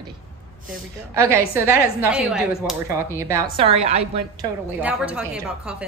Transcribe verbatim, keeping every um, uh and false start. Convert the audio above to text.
There we go. Okay, so that has nothing Anyway. To do with what we're talking about. Sorry, I went totally off. Now we're talking about coffin.